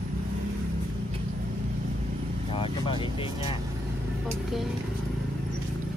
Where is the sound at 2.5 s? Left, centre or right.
Centre.